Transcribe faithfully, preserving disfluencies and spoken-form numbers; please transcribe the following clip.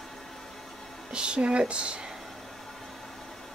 Shirt.